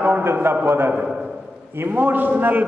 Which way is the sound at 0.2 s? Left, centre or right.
Right.